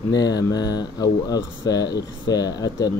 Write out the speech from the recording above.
نام أو أغفى إغفاءة.